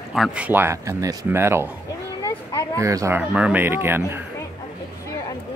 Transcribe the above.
Aren't flat and it's metal. Here's our mermaid again.